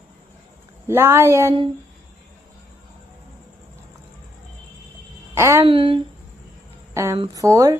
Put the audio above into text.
lion. M, M for